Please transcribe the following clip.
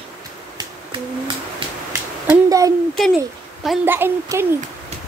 Panda and Kenny. Panda and Kenny.